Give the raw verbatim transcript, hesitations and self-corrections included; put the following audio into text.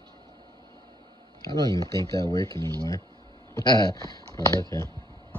I don't even think that work anymore. Oh, okay.